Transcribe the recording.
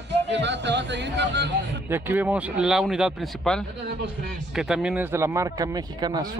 Y aquí vemos la unidad principal, que también es de la marca mexicana.